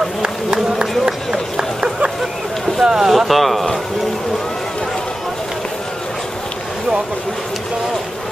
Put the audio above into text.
좋다.